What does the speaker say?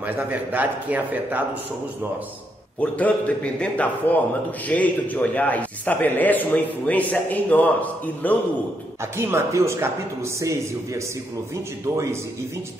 Mas na verdade quem é afetado somos nós. Portanto, dependendo da forma, do jeito de olhar, estabelece uma influência em nós e não no outro. Aqui em Mateus capítulo 6, e o versículo 22 e 23,